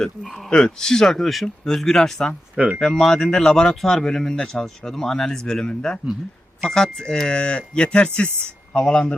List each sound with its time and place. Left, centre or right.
0.0 s speech: centre